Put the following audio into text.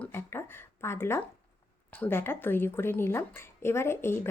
একটা পাতলা ব্যাটার তৈরি করে নিলাম। এবারে এই